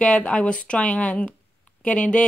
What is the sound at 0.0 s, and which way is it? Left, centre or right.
Speech, centre.